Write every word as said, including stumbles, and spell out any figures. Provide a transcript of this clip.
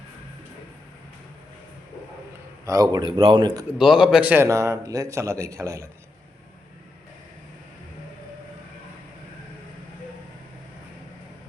अवघड आहे. ब्राऊन एक दोघापेक्षा आहे ना लय चला काही खेळायला ते.